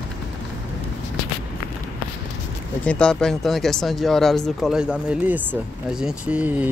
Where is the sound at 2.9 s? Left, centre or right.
Centre.